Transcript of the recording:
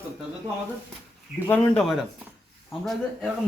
করতে হবে, যেহেতু আমাদের ডিপার্টমেন্টটা ভাইরাস, আমরা যে এরকম।